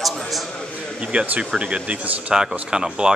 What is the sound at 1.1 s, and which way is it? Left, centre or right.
Speech, right.